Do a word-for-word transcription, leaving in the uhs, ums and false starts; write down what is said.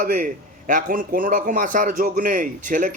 হবে, এখন কোনো রকম আসার যোগ নেই। ছেলেকে।